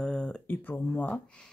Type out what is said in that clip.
et pour moi.